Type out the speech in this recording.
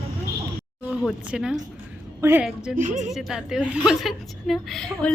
ও হচ্ছে না, ওর একজন বসেছে তাতে ওর বোঝাচ্ছে না। ও।